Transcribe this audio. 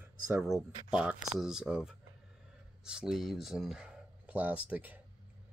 Several boxes of sleeves and plastic.